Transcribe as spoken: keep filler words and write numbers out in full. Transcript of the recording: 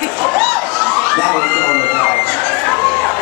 Now we're throwing the dice.